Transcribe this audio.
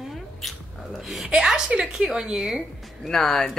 I love you. It actually looked cute on you. Nah,